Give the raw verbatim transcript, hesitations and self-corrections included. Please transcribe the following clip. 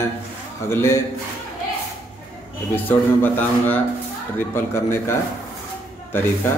अगले एपिसोड में बताऊंगा ट्रिपल करने का तरीका।